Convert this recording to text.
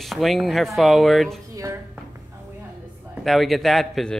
Swing her forward. Here, and we have this line. Now we get that position.